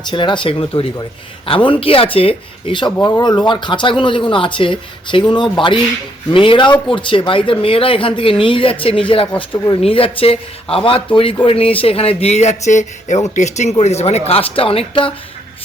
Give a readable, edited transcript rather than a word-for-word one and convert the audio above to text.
ছেলেরা সেগুলো তৈরি করে। এমনকি আছে এইসব বড় বড় লোহার খাঁচাগুলো যেগুলো আছে সেগুলো বাড়ির মেয়েরাও করছে, বাড়িতে মেয়েরা এখান থেকে নিয়ে যাচ্ছে, নিজেরা কষ্ট করে নিয়ে যাচ্ছে, আবার তৈরি করে নিয়ে এসে এখানে দিয়ে যাচ্ছে এবং টেস্টিং করে দিচ্ছে। মানে কাজটা অনেকটা।